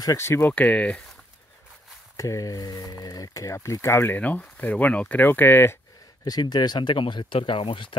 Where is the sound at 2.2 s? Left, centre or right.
Left.